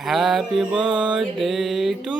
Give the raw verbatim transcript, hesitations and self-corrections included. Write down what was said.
Happy birthday to.